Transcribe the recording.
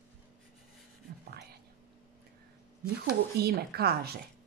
Napajanja. Njihovo ime kaže.